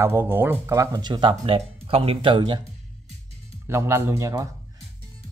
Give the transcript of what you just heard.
Vô gỗ luôn, các bác mình sưu tập đẹp, không điểm trừ nha, long lanh luôn nha các bác.